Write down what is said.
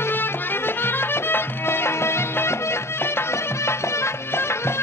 (no speech)